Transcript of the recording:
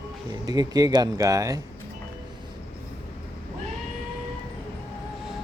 এদিকে কে গান গায়?